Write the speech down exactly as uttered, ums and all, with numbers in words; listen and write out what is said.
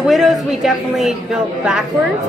Widows, we definitely built backwards.